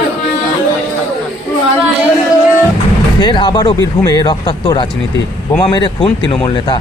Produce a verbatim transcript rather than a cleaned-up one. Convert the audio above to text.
ফের আবারও বীরভূমে রক্তাক্ত রাজনীতি, বোমা মেরে খুন তৃণমূল নেতা।